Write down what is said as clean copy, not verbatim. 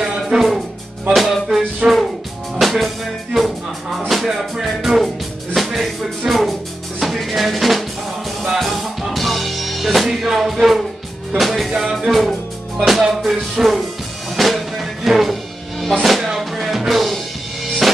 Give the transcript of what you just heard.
I do. My love is true. I'm feeling you. My style brand new. It's made for two. It's me and you. Cause he don't do the way I do. My love is true. I'm feeling you. My style brand new.